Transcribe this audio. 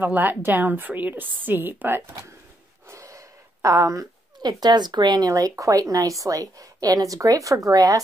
A lot down for you to see, but it does granulate quite nicely, and it's great for grass.